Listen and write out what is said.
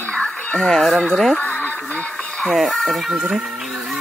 হ্যাঁ, ওরম ধরে, হ্যাঁ, এরকম ধরে।